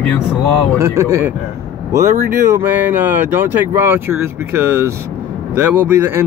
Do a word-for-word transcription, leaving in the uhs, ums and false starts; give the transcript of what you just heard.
Against the law when you go in there. Whatever you do, man, uh, don't take vouchers because that will be the end.